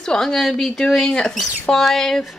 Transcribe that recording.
That's what I'm going to be doing. That's a 5.